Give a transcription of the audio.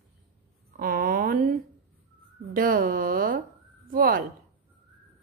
On the wall.